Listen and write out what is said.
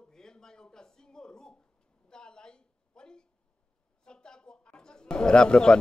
Raprapa.